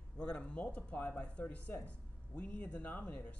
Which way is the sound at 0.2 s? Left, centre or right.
Centre.